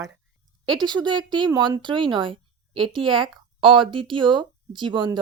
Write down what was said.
এটি শুধু একটি মন্ত্রই নয়, এটি এক অদ্বিতীয় জীবন।